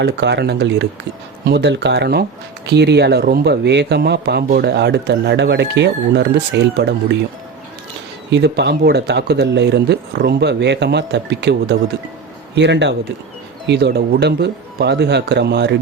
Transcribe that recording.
காரணங்கள் இருக்குது. முதல் காரணம், கீரியால் ரொம்ப வேகமாக பாம்போட அடுத்த நடவடிக்கையை உணர்ந்து செயல்பட முடியும். இது பாம்போட தாக்குதலில் இருந்து ரொம்ப வேகமாக தப்பிக்க உதவுது. இரண்டாவது, இதோட உடம்பு பாதுகாக்கிற மாதிரி.